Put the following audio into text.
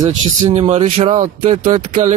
За че си не мариш работата, той така.